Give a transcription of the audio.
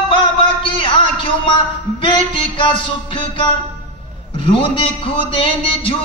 बाबा की आंखों में बेटी का सुख का, रूंदी खुदेंदी।